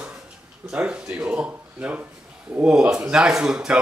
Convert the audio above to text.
Sorry? Dior. No. Oh, nice one, Tony.